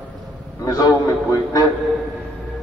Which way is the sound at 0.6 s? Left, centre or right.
Left.